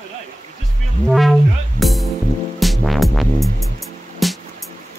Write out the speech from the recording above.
You just feel it through my shirt.